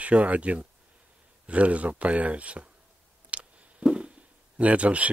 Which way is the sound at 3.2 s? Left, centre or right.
Right.